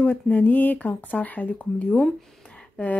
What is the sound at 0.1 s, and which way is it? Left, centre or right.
Speech, left.